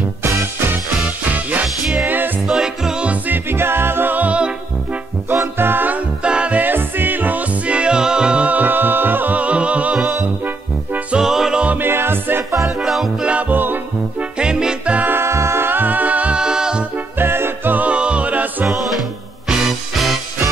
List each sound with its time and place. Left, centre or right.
0.2 s music: right
1.3 s music: right
2.4 s music: centre
3.3 s music: right
5.3 s music: right
11.1 s music: centre
11.6 s music: right
12.6 s music: centre
13.2 s music: centre
14.4 s music: centre
15.0 s music: right; by 16.8 s centre
16.9 s music: right
18.7 s music: centre